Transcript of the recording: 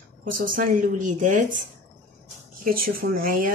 خصوصا للوليدات. كي كتشوفوا معايا.